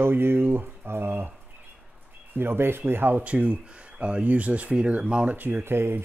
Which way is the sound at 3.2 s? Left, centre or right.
Right.